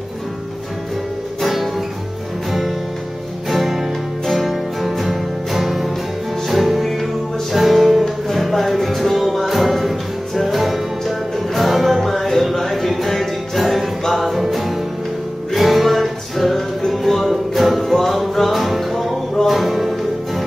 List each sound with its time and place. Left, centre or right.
1.4 s music: centre
3.4 s music: centre